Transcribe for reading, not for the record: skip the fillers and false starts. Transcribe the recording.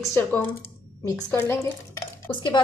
Mixture को हम mix कर लेंगे। उसके बाद।